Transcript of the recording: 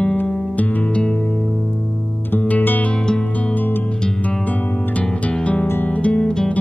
(no speech)